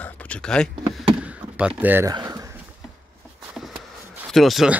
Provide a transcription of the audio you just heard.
Poczekaj. Patera. W którą stronę?